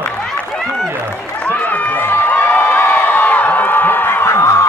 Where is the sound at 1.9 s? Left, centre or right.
Left.